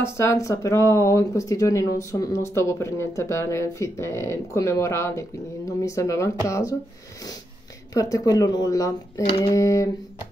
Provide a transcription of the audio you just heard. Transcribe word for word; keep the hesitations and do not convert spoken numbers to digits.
Abbastanza, però in questi giorni non, son- non stavo per niente bene fi- eh, come morale, quindi non mi sembrava il caso. A parte quello nulla. Eh,